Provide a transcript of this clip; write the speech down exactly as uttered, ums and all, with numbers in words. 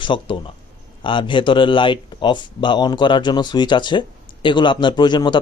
শক্তও না। আর ভেতরের light off বা অন করার জন্য সুইচ আছে, এগুলো আপনার প্রয়োজন মতো।